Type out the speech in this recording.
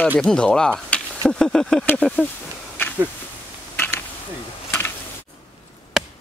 别碰头了。